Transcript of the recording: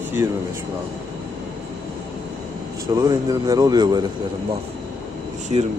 2.25 buna. Çılgın indirimleri oluyor bu heriflerin bak. 2.25.